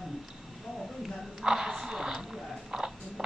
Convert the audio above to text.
帮我问一下，那 EIC 的。